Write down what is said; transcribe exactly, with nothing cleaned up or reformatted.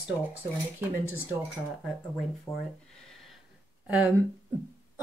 Stock, so when it came into stock, I, I went for it. Um,